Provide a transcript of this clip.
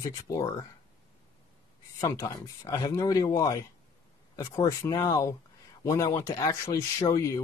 Explorer. Sometimes. I have no idea why. Of course, now, when I want to actually show you